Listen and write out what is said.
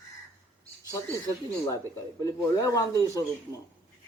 સતી સતીની વાત કરે. પેલી બોલે વાંદરી સ્વરૂપમાં.